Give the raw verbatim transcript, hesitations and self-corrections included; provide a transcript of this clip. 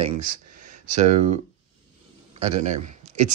Things. So I don't know. It's